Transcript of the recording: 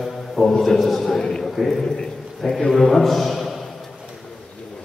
For the judges training, okay? Thank you very much.